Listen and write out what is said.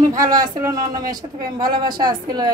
ভালো আছিল না, অন্য মেয়ের সাথে প্রেম ভালোবাসা আসছিল।